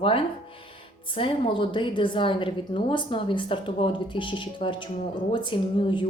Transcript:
Венг. Це молодий дизайнер відносно. Він стартував у 2004 році в.